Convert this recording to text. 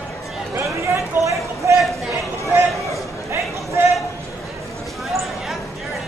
Go to the ankle, ankle pick, ankle pick, ankle pick.